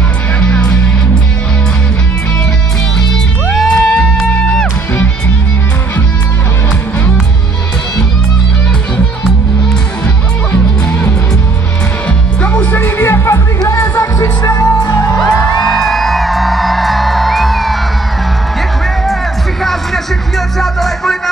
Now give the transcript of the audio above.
Komu se líbí, jak Patrik hraje, zakřičte! Děkujem, přichází naše chvíle, přátelé, kolik